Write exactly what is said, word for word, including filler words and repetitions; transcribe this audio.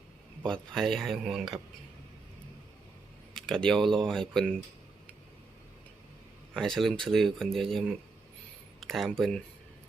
ปลอดภัยหายห่วงครับ ก็เดี๋ยวรอให้เพิ่น หายสะลึมสะลือก่อนเดี๋ยวจะ ถามเพิ่น